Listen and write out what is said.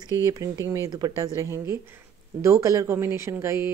इसके ये प्रिंटिंग में दुपट्टाज रहेंगे। दो कलर कॉम्बिनेशन का ये।